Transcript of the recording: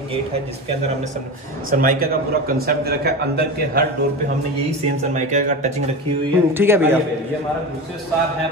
Gate है जिसके अंदर हमने सनमाइका का पूरा कंसेप्ट दे रखा है। अंदर के हर डोर पे हमने यही सेम सनमाइका का टचिंग रखी हुई है। ठीक है भैया। ये हमारा दूसरे स्टार है।